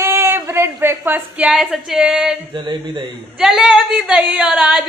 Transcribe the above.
Favourite breakfast क्या है सचिन? जलेबी दही। जलेबी दही। और आज